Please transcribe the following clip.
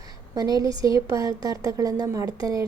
ಮನೆಯಲ್ಲಿ ಸಿಹಿ ಪದಾರ್ಥಗಳನ್ನು ಮಾಡ್ತಾನೆ.